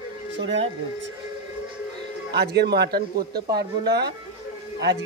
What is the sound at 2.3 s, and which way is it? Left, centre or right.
Speech, right.